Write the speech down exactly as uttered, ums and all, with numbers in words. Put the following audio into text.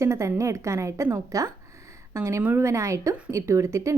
തന്നെ എടുക്കാനായിട്ട് നോക്കുക. അങ്ങനെ മുഴുവനായിട്ടും ഇട്ട് കൊടുത്തിട്ടുണ്ട്.